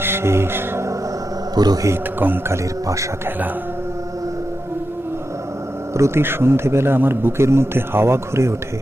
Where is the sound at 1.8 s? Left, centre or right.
Right.